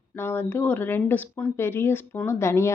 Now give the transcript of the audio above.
நான் வந்து ஒரு 2 ஸ்பூன் பெரிய ஸ்பூனும் தனியா.